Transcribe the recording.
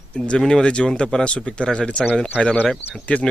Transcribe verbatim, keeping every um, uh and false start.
जमिनीमध्ये जिवंतपणा, सुपीकता राहण्यासाठी चांगला फायदा होणार आहे आणि तेच.